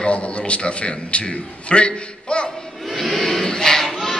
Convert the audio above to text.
All the little stuff in. 2, 3, 4.